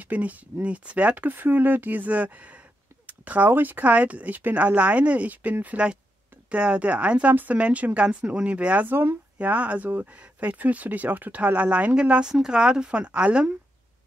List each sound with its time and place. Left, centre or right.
0.0 s speech: right
3.1 s a sound: right
3.4 s speech: right
8.8 s speech: right
9.4 s speech: right